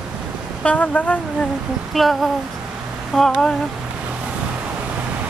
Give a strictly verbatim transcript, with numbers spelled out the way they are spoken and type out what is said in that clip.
My life is close.